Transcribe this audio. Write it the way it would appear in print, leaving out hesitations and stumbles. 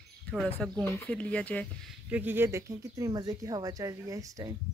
थोड़ा सा घूम फिर लिया जाए, क्योंकि ये देखें कितनी मज़े की हवा चल रही है इस टाइम।